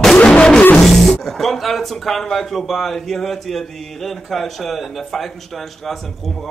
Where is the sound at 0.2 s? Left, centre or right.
Centre.